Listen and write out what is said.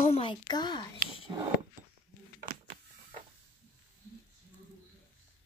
Oh my gosh.